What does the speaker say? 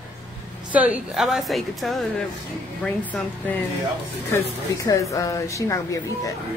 So I about to say you could tell her to bring something because she's not gonna be able to eat that.